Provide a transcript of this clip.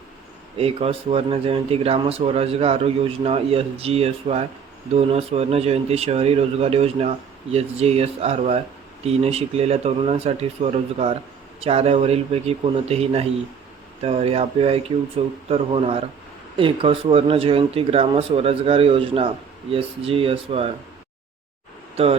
1. स्वर्ण जयंती ग्राम स्वरोजगार योजना SGSY. 2. स्वर्ण जयंती शहरी रोजगार योजना SJSRY. 3. शिकलेल्या तरुणांसाठी स्वरोजगार. 4. वरीलपैकी कोणतेही नाही. तर या PYQचं उत्तर होणार 1. स्वर्ण जयंती ग्राम स्वरोजगार योजना SGSY. तर.